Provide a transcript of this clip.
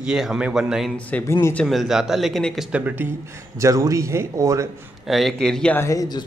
ये हमें 19 से भी नीचे मिल जाता है, लेकिन एक स्टेबिलिटी ज़रूरी है और एक एरिया है जिस।